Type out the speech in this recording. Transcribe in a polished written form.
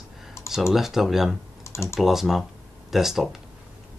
So LeftWM and Plasma Desktop.